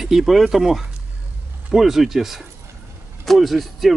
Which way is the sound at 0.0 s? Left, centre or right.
Centre.